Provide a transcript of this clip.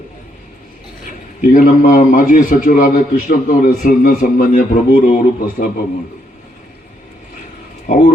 ಈಗ ನಮ್ಮ ಮಾಜಿ ಸಚಿವರಾದ ಕೃಷ್ಣಪ್ಪನವರ ಹೆಸರನ್ನ ಸನ್ಮಾನ್ಯ ಪ್ರಭುರವರು ಪ್ರಸ್ತಾಪ ಮಾಡಿದರು. ಅವರು.